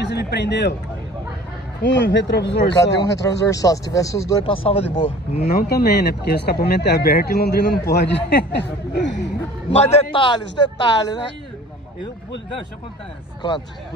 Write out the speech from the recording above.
Você me prendeu? Um retrovisor só. Cadê um retrovisor só? Se tivesse os dois, passava de boa. Não também, né? Porque o escapamento é aberto e Londrina não pode. Mas detalhes, detalhes, né? Não, deixa eu contar essa. Conta.